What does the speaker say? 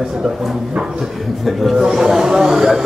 Cet après-midi.